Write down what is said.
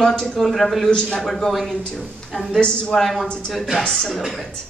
Technological revolution that we're going into, and this is what I wanted to address a little bit.